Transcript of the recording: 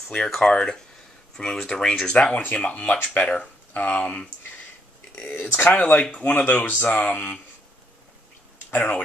Fleer card from when it was the Rangers. That one came out much better. It's kind of like one of those, I don't know what